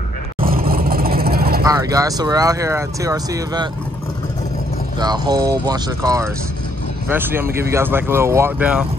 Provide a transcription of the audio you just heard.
All right, guys, so we're out here at TRC event. Got a whole bunch of cars. Eventually, I'm gonna give you guys like a little walk down.